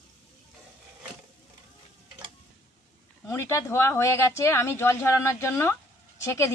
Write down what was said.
মুড়িটা ধোয়া হয়ে গেছে, আমি জল ঝরানোর জন্য ছেঁকে।